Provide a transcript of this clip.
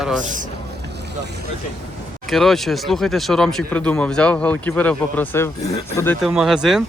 Хорош. Коротше, слухайте, що Ромчик придумав. Взяв голкіпера, попросив сходити в магазин.